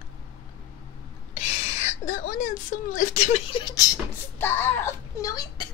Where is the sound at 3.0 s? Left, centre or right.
Left.